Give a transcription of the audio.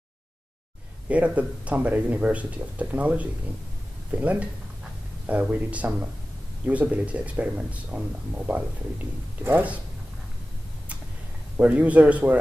Here at the Tampere University of Technology in Finland, we did some usability experiments on a mobile 3D device where users were